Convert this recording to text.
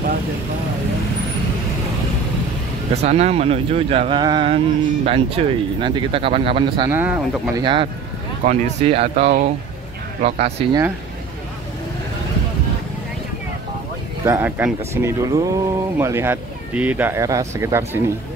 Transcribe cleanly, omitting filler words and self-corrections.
Ke sana menuju Jalan Banceuy. Nanti kita kapan-kapan ke sana untuk melihat kondisi atau lokasinya. Kita akan ke sini dulu melihat di daerah sekitar sini.